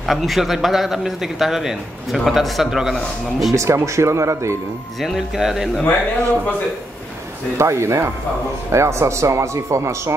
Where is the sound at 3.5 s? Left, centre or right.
Right.